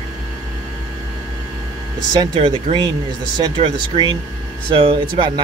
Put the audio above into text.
The center, the green is the center of the screen, so it's about